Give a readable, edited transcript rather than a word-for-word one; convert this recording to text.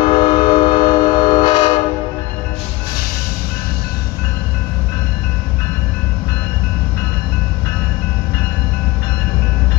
(no speech)